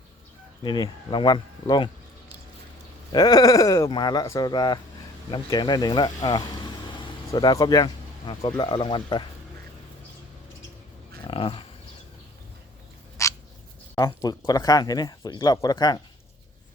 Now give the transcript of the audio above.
นี่นี่รางวัลลง เออ มาละโซดา น้ำแข็งได้หนึ่งละโซดาครบยังครบแล้วเอารางวัลไป เอาฝึกคนละข้างเห็นไหมฝึกอีกรอบคนละข้าง